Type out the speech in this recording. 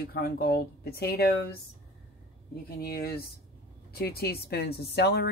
Yukon Gold potatoes. You can use 2 teaspoons of celery.